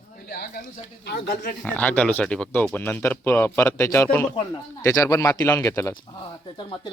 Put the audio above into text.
आग घालूसाठी. आग घालूसाठी फक्त ओपन, नंतर परत त्याच्यावर पण खोलणार. त्याच्यावर पण माती लावून घेतला. हा, त्याच्यावर माती.